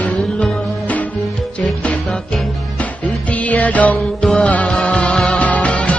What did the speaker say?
Lúa chế kia to kê từ tia đông đua.